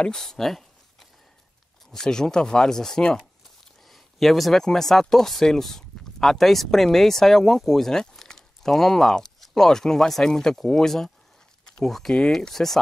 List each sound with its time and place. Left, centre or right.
0.0 s speech: centre